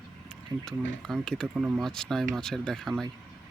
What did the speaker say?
কিন্তু কাঙ্ক্ষিত কোনো মাছ নাই, মাছের দেখা নাই।